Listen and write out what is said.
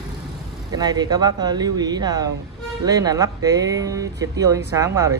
Cái này thì các bác lưu ý là lên là lắp cái triệt tiêu ánh sáng vào để.